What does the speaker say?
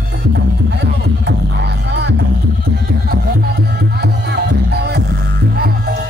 Ayo, awas, awas. Kita bokong, ayo kabeh kowe.